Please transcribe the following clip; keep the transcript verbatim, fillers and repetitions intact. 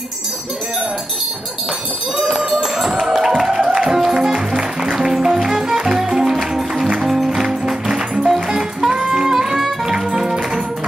Yeah.